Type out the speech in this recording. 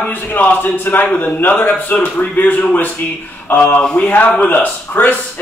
Music in Austin tonight with another episode of Three Beers and a Whiskey. We have with us Chris.